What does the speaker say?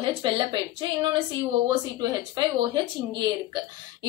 வெளில போயிடுச்சு, இன்னொன்னு COO C2H5OH இங்கே இருக்கு.